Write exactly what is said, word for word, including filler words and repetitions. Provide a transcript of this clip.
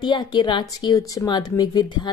के राजकीय उच्च माध्यमिक विद्यालय।